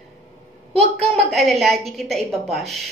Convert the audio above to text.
Huwag kang mag-alala, di kita ibabash.